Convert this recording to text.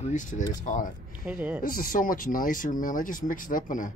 Degrees today. It's hot. It is. This is so much nicer, man. I just mix it up in a